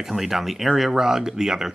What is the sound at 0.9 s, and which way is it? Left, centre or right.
Speech, centre.